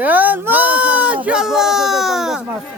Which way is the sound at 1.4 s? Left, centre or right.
Centre.